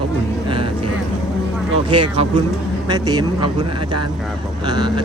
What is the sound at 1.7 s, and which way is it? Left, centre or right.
Speech, centre.